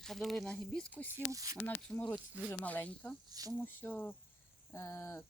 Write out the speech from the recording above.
Долина гібіскусів, вона в цьому році дуже маленька, тому що